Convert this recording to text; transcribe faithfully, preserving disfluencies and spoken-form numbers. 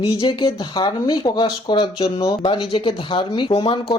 নিজেকে ধার্মিক প্রকাশ করার জন্য বা নিজেকে ধার্মিক প্রমাণ করার।